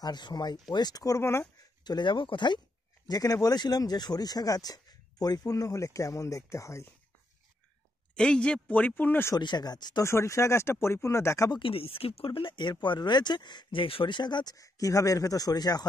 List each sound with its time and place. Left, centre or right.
0.0 s speech: left
1.2 s speech: left
1.9 s speech: left
3.1 s speech: left
8.1 s speech: centre
9.4 s speech: left
10.0 s speech: left
12.3 s speech: left